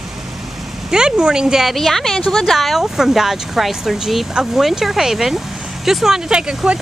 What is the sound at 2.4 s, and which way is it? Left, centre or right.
Speech, centre.